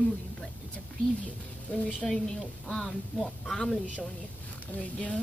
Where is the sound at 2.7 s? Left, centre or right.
Left.